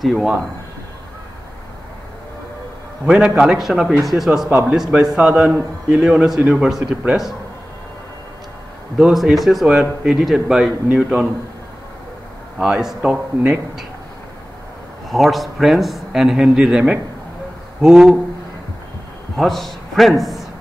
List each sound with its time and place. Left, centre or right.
0.0 s speech: centre
3.1 s a man's voice: centre
8.9 s speech: centre
10.9 s a man's voice: centre
12.5 s a man's voice: centre
15.0 s a man's voice: centre
19.3 s a man's voice: centre